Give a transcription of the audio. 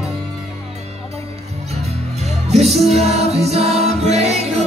This love is unbreakable.